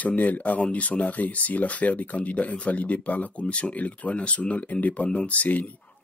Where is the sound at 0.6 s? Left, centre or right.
Left.